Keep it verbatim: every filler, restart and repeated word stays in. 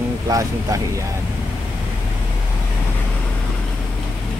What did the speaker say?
Klaseng tahi yan.